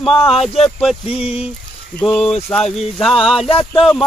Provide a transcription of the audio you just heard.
माझे पती, गोसावी झाल्यात.